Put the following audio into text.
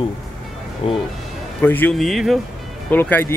Corrigir o nível, colocar aí.